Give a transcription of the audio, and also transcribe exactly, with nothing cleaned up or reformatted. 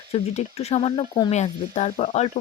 সবজিটা একটু সামান্য কমে আসবে। তারপর অল্প।